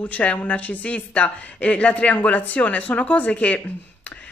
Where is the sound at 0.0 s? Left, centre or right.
Left.